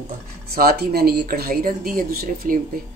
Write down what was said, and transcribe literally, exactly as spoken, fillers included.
साथ ही मैंने ये कढ़ाई रख दी है दूसरे फ्लेम पे।